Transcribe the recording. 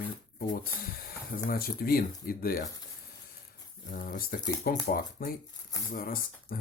От, значить, він іде ось такий компактний. Зараз.